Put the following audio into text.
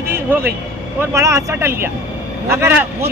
हो गई और बड़ा हादसा टल गया। अगर।